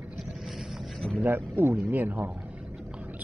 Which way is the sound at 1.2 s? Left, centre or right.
Right.